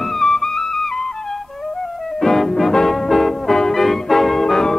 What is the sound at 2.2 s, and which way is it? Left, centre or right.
Music, centre.